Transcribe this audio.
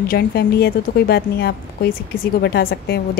Joint family है तो कोई बात नहीं, आप कोई किसी को बैठा सकते हैं, वो।